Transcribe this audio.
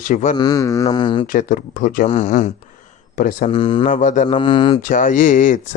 శశివర్ణం చతుర్భుజం ప్రసన్నవదనం ధ్యాయేత్.